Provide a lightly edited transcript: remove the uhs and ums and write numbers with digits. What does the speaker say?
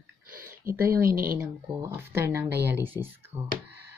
Ito yung iniinom ko after ng dialysis ko.